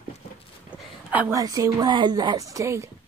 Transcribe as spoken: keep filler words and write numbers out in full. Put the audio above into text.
I want to say one last thing.